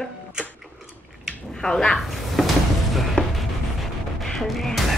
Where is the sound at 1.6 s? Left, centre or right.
Centre.